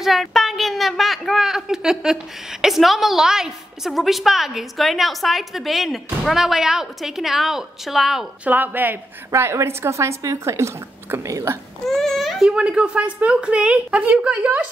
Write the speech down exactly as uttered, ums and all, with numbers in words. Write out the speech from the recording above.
There's a bag in the background. It's normal life. It's a rubbish bag. It's going outside to the bin. We're on our way out. We're taking it out. Chill out. Chill out, babe. Right, we're ready to go find Spookley. Look, look at Mila. You want to go find Spookley? Have you got your